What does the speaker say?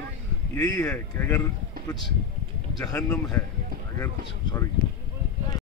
यही है कि अगर कुछ जहन्नुम है, अगर कुछ, सॉरी।